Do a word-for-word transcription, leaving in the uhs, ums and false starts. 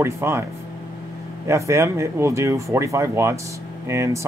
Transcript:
forty-five. F M, it will do forty-five watts, and